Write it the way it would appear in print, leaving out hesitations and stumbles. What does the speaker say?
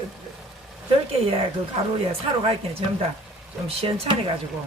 들깨에 그 가루에 사로가 있기는 전부 다 좀 시원찮아 가지고.